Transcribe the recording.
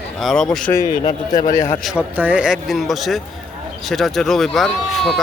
আর অবশ্যই নাটোর তেবাড়িয়া হাট সপ্তাহে একদিন বসে, সেটা হচ্ছে রবিবার সকাল।